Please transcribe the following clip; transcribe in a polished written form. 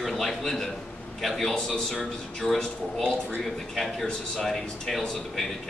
And like Linda, Kathy also served as a jurist for all three of the Cat Care Society's Tales of the Painted